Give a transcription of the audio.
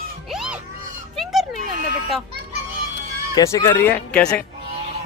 Finger नहीं अंदर बेटा। कैसे कर रही है, कैसे?